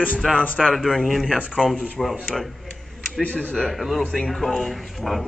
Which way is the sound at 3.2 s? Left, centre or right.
Left.